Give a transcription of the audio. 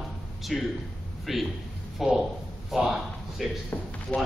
2, 3, 4, 5, 6, 1.